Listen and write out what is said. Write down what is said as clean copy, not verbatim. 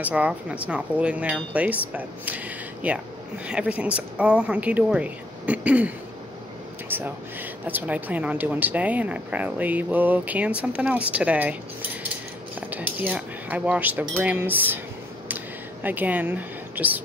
Is off and it's not holding there in place, but yeah, everything's all hunky-dory. So that's what I plan on doing today, and I probably will can something else today. But yeah, I washed the rims again, just